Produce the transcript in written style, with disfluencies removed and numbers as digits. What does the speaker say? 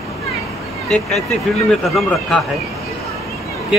एक ऐसे फील्ड में कदम रखा है कि।